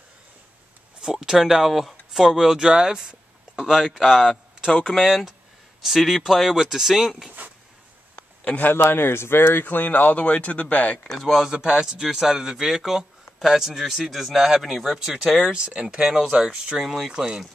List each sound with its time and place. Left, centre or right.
1.0 s speech: centre
8.5 s speech: left
11.1 s speech: centre
11.4 s speech: centre
15.5 s speech: right